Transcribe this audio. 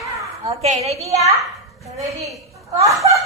Okay, ready ya? Ready.